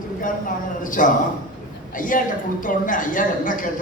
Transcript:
இருக்காருன்னு நாங்கள் நினச்சோம். ஐயாட்ட கொடுத்த உடனே ஐயா என்ன கேட்டார்?